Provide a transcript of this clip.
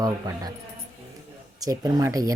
బాగుపడ్డారు. చెప్పిన మాట.